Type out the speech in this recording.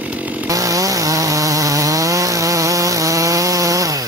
(no speech)